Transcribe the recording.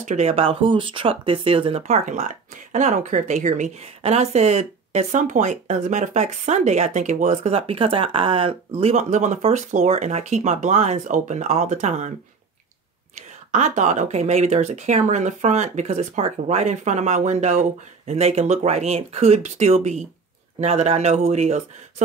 Yesterday about whose truck this is in the parking lot. And I don't care if they hear me. And I said, at some point, as a matter of fact, Sunday, I think it was, because I live on the first floor and I keep my blinds open all the time. I thought, okay, maybe there's a camera in the front because it's parked right in front of my window and they can look right in. Could still be, now that I know who it is. So